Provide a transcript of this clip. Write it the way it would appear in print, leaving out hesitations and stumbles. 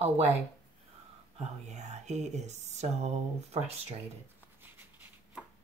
Away. Oh yeah, he is so frustrated.